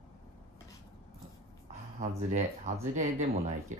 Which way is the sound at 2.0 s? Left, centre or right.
Right.